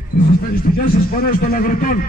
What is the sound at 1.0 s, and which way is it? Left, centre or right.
A man's voice, left.